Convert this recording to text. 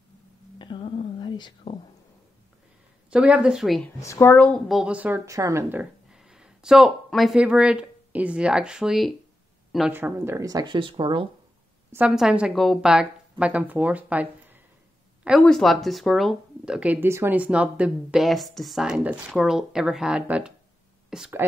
Oh, that is cool. So we have the three: Squirtle, Bulbasaur, Charmander. So my favorite is actually not Charmander, it's actually Squirtle. Sometimes I go back and forth, but I always loved the Squirtle. Okay, this one is not the best design that Squirtle ever had, but I